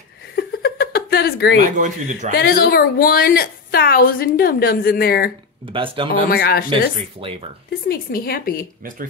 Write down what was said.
That is great. Am I going through the drive-thru? That is over 1,000 Dum Dums in there. The best Dum Dums. Oh my gosh. Mystery flavor. This makes me happy. Mystery.